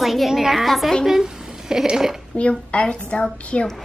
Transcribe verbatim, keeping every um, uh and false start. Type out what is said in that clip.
Getting her eyes open. You are so cute.